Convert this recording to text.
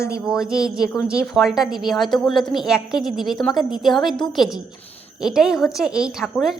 দিব, যে ফলটা দিবে, হয়তো বললো তুমি 1 কেজি দিবে, তোমাকে দিতে হবে 2 কেজি। এটাই হচ্ছে এই ঠাকুরের।